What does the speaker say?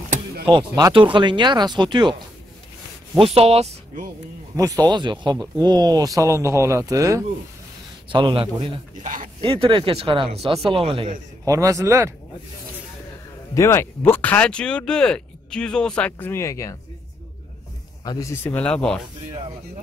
Xo'p, motor qilingan, расход i yo'q. Мост ovoz? Yo'q, umuman. Мост ovoz yo'q. Xo'p, o, salonni holati. Salonlarni ko'ringlar. Internetga chiqaramiz. Assalomu alaykum. Hormasinlar. Demak, bu qancha yurdi? 218 ming ekan. Audio sistemalar bor.